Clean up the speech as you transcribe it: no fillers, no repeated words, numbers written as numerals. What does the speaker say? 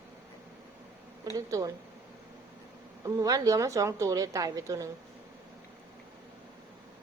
บ่ได้โตน มื้อวานเหลือมาสองตัวเลย ตายไปตัวหนึ่ง